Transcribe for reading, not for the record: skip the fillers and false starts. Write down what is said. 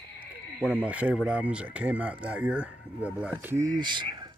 One of my favorite albums that came out that year, The Black Keys.